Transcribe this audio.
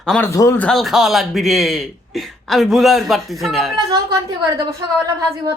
আমার ঝোল ঝাল খাওয়া লাগবি রে, আমি বুঝাতে পারতেছি না। সকালবেলা জল কন্তি করে দেবো, সকালবেলা ভাজি।